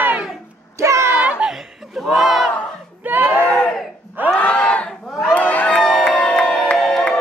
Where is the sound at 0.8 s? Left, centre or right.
Right.